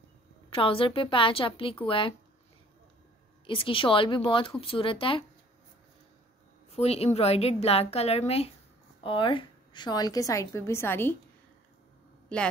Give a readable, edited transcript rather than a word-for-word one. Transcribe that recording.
Trouser पे patch applique हुआ है। इसकी शॉल भी बहुत खूबसूरत है, full embroidered black colour में, और शॉल के साइड पे भी सारी लेस।